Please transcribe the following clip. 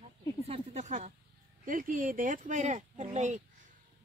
سر تو خاک. دل که دیت خو بیره کربلایی.